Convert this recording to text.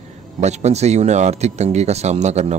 बचपन से ही उन्हें आर्थिक तंगी का सामना करना।